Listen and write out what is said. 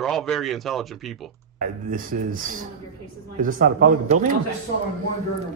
They're all very intelligent people. Is this not a public building? I just saw him wondering.